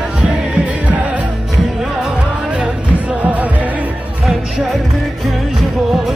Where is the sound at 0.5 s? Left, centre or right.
Right.